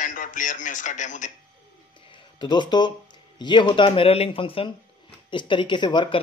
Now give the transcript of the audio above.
Android player में उसका demo दे। तो दोस्तों ये होता है mirror link function, इस तरीके से वर्क करता।